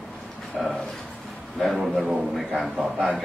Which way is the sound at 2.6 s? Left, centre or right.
Centre.